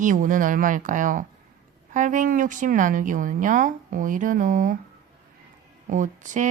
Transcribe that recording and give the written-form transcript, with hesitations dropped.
5는 얼마일까요? 860 나누기 5는요. 5, 1은 5, 5, 7,